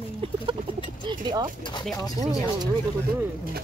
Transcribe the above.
Day off? Day off. Day off.